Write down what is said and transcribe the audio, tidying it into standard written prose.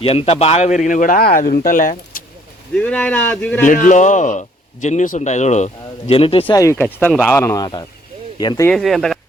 ఎంత బాగా పెరిగినా కూడా అది ఉంటలే. బ్లడ్లో జెన్యూస్ ఉంటాయి చూడు, జెనెటిక్స్ అవి ఖచ్చితంగా రావాలన్నమాట. ఎంత చేసి ఎంత.